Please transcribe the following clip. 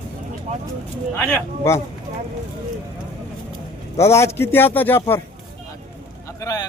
बा दादा, आज किती आता जाफर? 11.